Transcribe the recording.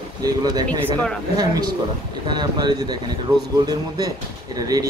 যেগুলো দেখেন এখানে, হ্যাঁ মিক্স করা। এখানে আপনার এই যে দেখেন এটা রোজ গোল্ডের মধ্যে, এটা রেডি।